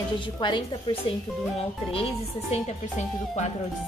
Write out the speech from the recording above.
De 40% do 1 ao 3 e 60% do 4 ao